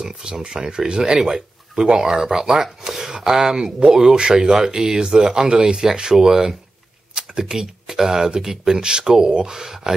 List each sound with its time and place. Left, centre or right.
0.0 s speech: centre